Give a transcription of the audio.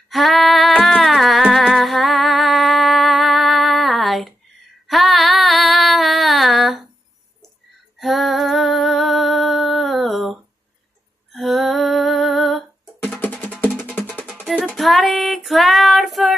Hide, hide, oh, oh. There's a party crowd for